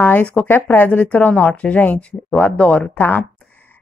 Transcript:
Qualquer praia do litoral norte, gente. Eu adoro, tá?